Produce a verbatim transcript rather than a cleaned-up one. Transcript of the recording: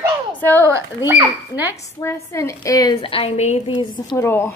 So the next lesson is I made these little